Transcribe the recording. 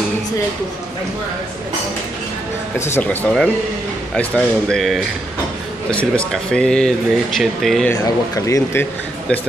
Hacer el tour. Este es el restaurante. Ahí está donde te sirves café, leche, té, agua caliente. De este